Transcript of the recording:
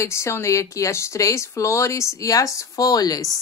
Selecionei aqui as três flores e as folhas.